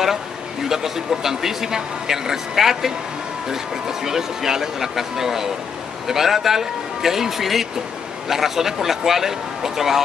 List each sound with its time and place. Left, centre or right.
0.7 s speech: centre